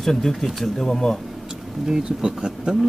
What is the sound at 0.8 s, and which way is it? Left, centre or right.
Speech, centre.